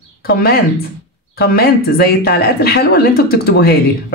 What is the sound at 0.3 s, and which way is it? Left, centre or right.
Speech, left.